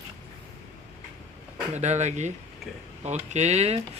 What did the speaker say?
Nggak ada lagi. Oke. Oke.